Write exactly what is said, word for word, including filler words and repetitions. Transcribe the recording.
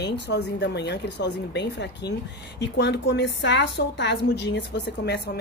Solzinho da manhã, aquele solzinho bem fraquinho. E quando começar a soltar as mudinhas, você começa a aumentar.